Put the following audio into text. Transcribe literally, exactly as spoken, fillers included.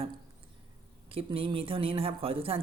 คลิปนี้มีเท่านี้นะครับ ขอให้ทุกท่าน